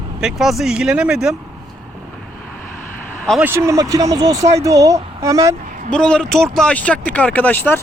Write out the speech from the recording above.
Pek fazla ilgilenemedim. Ama şimdi makinamız olsaydı o hemen buraları torkla açacaktık arkadaşlar.